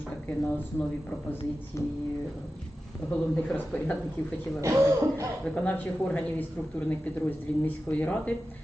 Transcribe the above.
Таки на основі пропозиції головних розпорядників, хотіла сказати, виконавчих органів і структурних підрозділів міської ради.